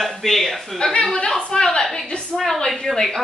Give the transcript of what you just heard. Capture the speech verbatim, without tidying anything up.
Big at food. Okay, well don't smile that big. Just smile like you're like, oh.